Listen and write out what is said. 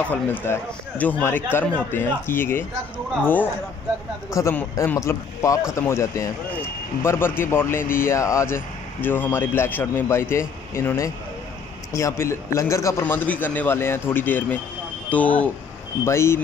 फल मिलता है। जो हमारे कर्म होते हैं किए गए वो ख़त्म, मतलब पाप ख़त्म हो जाते हैं। भर भर के बॉटलें दी है आज जो हमारे ब्लैक शर्ट में भाई थे, इन्होंने। यहाँ पे लंगर का प्रबंध भी करने वाले हैं थोड़ी देर में। तो भाई।